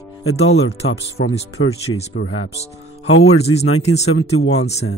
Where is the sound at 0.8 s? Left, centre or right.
Left.